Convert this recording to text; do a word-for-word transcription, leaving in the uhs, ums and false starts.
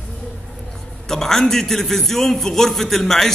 طب عندي تلفزيون في غرفة المعيشة.